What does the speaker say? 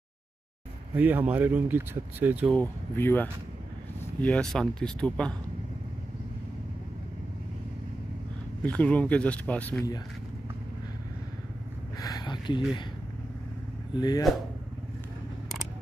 ये हमारे रूम की छत से जो व्यू है, यह है शांति स्तूपा, बिल्कुल रूम के जस्ट पास में ही है। बाकी ये ले।